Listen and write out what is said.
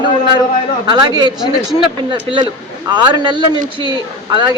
ఉన్నారు. అలాగే చిన్న చిన్న పిల్లలు 6 నెలల నుంచి అలాగే.